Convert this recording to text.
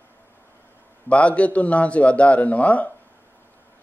භාග්‍යවතුන් වහන්සේ වදාරනවා.